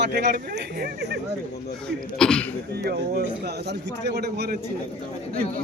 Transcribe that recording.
তার ভিতরে গোটে ঘর আছে।